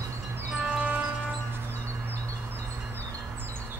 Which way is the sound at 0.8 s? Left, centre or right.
Right.